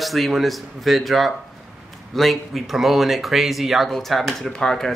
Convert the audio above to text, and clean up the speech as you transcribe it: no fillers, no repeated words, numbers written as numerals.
Especially when this vid drop. Link, we promoting it crazy. Y'all go tap into the podcast.